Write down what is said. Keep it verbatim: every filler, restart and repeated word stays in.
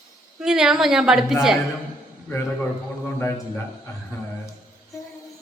ഇങ്ങനെയാണോ ഞാൻ പഠിപ്പിച്ചേ? എന്തായാലും വേറെ കുഴപ്പങ്ങളൊന്നും ഉണ്ടായിട്ടില്ല.